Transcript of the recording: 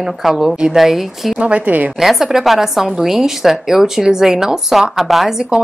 No calor, e daí que não vai ter erro. Nessa preparação do Insta, eu utilizei não só a base, como